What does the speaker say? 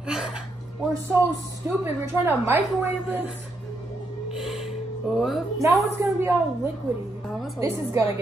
We're so stupid. We're trying to microwave this. Whoops. Now it's gonna be all liquidy. This is gonna get.